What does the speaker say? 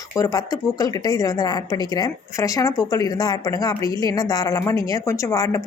ஒரு 10 பூக்கள் கிட்ட இதில் வந்து நான் ஆட் பண்ணிக்கிறேன். ஃப்ரெஷ்ஷான பூக்கள் இருந்தால் ஆட் பண்ணுங்கள். அப்படி இல்லைன்னா தாராளமாக நீங்கள் கொஞ்சம் வாடின.